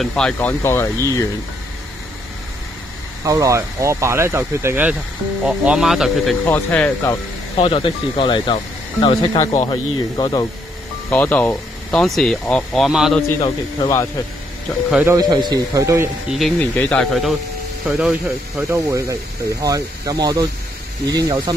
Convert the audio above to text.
盡快趕過嚟醫院。後來我阿爸咧就決定咧，我阿媽就決定 call 車，就 call 咗的士過嚟，就即刻過去醫院嗰度。當時我阿媽都知道，佢話佢都隨時佢都已經年紀大，佢都會離開。咁我都已經有心。